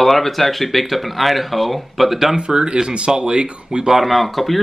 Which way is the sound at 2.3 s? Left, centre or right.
Right.